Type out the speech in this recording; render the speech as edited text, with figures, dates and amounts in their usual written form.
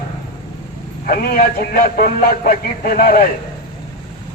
हमी या जिल्ह्यात 2 लाख पाकिट देणार आहे.